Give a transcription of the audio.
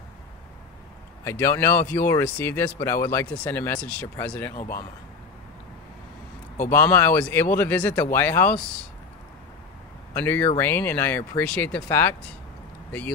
I don't know if you will receive this, but I would like to send a message to President Obama. Obama, I was able to visit the White House under your reign, and I appreciate the fact that you